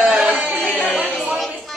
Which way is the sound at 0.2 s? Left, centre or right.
Centre.